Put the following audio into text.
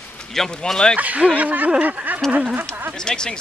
You jump with one leg. This makes things